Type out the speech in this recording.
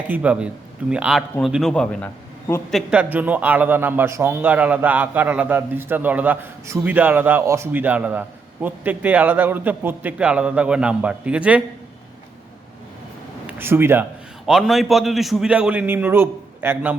একই পাবে, তুমি 8 কোনোদিনও পাবে না। প্রত্যেকটার জন্য আলাদা নাম্বার, সংজ্ঞার আলাদা, আকার আলাদা, দৃষ্টান্ত আলাদা, সুবিধা আলাদা, অসুবিধা আলাদা, প্রত্যেকটাই আলাদা করে, প্রত্যেকটা আলাদা আলাদা করে নাম্বার, ঠিক আছে? সুবিধা, অন্বয়ী পদ্ধতির সুবিধাগুলি নিম্নরূপ। 1 নম্বর।